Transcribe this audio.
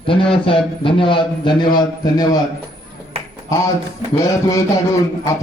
धन्यवाद साहेब, धन्यवाद, धन्यवाद, धन्यवाद. आज वेळात वेळ काढून.